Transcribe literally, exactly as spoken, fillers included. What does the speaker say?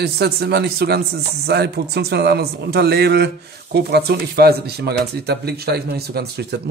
Ist jetzt immer nicht so ganz, es ist eine Produktionsfirma, das andere ist ein Unterlabel, Kooperation, ich weiß es nicht immer ganz. Ich, da Blick steige ich noch nicht so ganz durch. Das